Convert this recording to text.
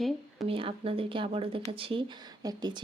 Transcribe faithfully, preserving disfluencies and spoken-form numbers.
আমি আপনাদেরকে আবারও দেখাচ্ছি একটি।